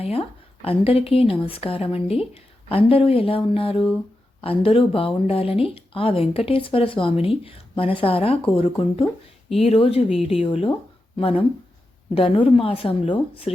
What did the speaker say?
అందరికీ నమస్కారం అండి. అందరూ ఎలా ఉన్నారు? అందరూ బాగుండాలని ఆ వెంకటేశ్వర స్వామిని మనసారా కోరుకుంటూ ఈరోజు వీడియోలో మనం ధనుర్మాసంలో శ్రీ